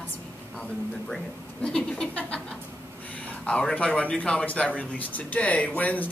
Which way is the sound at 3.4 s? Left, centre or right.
Centre.